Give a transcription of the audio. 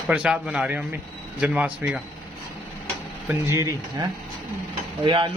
प्रसाद बना रही है मम्मी जन्माष्टमी का, पंजीरी है और ये आलू।